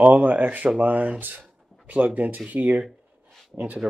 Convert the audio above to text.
All our extra lines plugged into here, into the